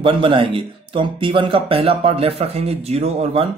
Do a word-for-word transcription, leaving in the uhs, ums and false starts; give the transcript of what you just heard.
One बनाएंगे। तो हम पी वन का पहला पार्ट लेफ्ट रखेंगे जीरो और वन।